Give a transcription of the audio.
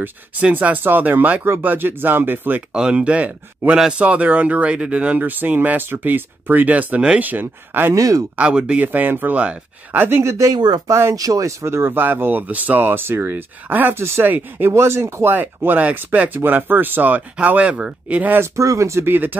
Since I saw their micro-budget zombie flick Undead. When I saw their underrated and underseen masterpiece Predestination, I knew I would be a fan for life. I think that they were a fine choice for the revival of the Saw series. I have to say, it wasn't quite what I expected when I first saw it. However, it has proven to be the